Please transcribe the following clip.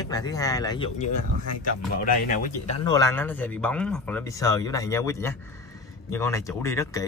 Là thứ hai là ví dụ như là hai cầm vào đây nè quý chị, đánh vô lăng nó sẽ bị bóng hoặc là nó bị sờ chỗ này nha quý chị nha. Như con này chủ đi rất kỹ.